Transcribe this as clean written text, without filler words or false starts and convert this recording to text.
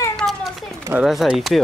Oh, that's how you feel.